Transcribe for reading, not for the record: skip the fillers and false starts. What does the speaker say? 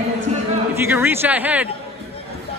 If you can reach that head.